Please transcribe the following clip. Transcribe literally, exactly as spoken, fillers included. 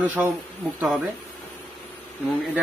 সহ মুক্ত হবে এবং এটা।